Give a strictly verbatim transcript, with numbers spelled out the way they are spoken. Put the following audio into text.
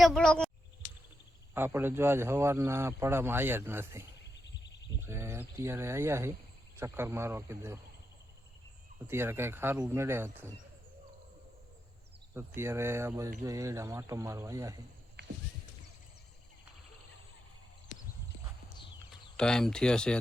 Blog. આપણે જો આજ સવારના પડામાં આવ્યા જ નથી, એટલે અત્યારે આવ્યા છે ચક્કર મારવા કીધું. અત્યારે કંઈક સારું મળે હતું. અત્યારે આ બાજુ જો એડા માટો મારવા આવ્યા છે. ટાઈમ થયો છે.